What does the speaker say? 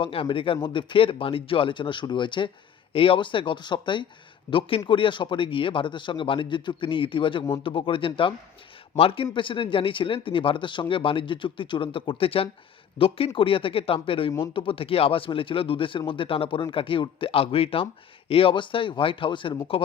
আমেরিকার মধ্যে ফের বাণিজ্য আলোচনা শুরু হয়েছে। এই অবস্থায় গত সপ্তাহে দক্ষিণ কোরিয়া সফরে গিয়ে ভারতের সঙ্গে বাণিজ্য চুক্তি নিয়ে ইতিবাচক মন্তব্য করেছেন ট্রাম্প। মার্কিন প্রেসিডেন্ট জানিয়েছিলেন, তিনি ভারতের সঙ্গে বাণিজ্য চুক্তি চূড়ান্ত করতে চান। দক্ষিণ কোরিয়া থেকে ট্রাম্পের ওই মন্তব্য থেকে আভাস মিলেছিল দুদেশের মধ্যে টানাপোড়েন কাটিয়ে উঠতে আগ্রহী ট্রাম্প। এই অবস্থায় হোয়াইট হাউসের মুখপাত্র।